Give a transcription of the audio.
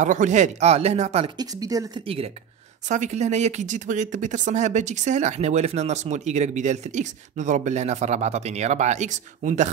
نروحوا لهذه. لهنا عطالك x بدالة ال y. صافي لهنايا كي تجي تبغي ترسمها باش تجيك سهلة، احنا والفنا نرسموا ال y بدالة ال x، نضرب لهنا في الربعه تعطيني 4 x وندخل.